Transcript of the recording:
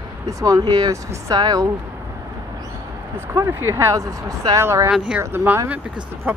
This one here is for sale. There's quite a few houses for sale around here at the moment because the